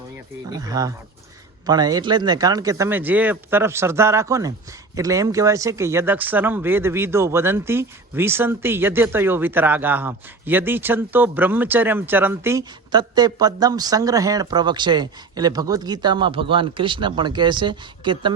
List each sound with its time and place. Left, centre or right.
0.5 s speech: centre